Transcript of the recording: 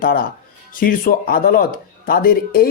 তারা। শীর্ষ আদালত তাদের এই